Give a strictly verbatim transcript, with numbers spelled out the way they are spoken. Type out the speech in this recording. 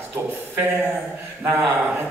Tot ver na het.